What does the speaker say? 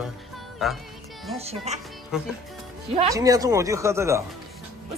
啊？你喜欢？喜欢。今天中午就喝这个。不。